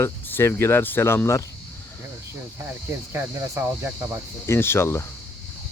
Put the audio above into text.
Sevgiler, selamlar. Görüşürüz. Herkes kendine sağlıcakla baksın. İnşallah.